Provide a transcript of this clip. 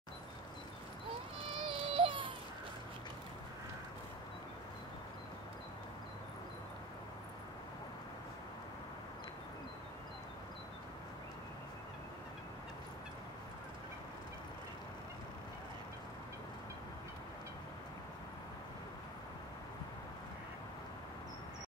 (no speech)